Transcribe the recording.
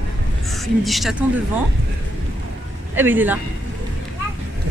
Pff, il me dit je t'attends devant. Eh ben il est là.